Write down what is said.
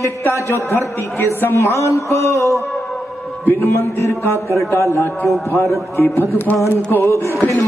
लिखता जो धरती के सम्मान को, बिन मंदिर का कर डाला क्यों भारत के भगवान को, बिन।